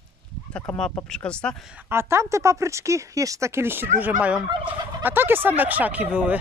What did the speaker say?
Taka mała papryczka została. A tamte papryczki jeszcze takie liście duże mają. A takie same krzaki były.